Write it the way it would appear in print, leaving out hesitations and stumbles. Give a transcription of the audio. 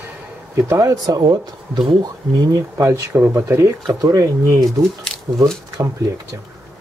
Питается от двух мини-пальчиковых батареек, которые не идут в комплекте.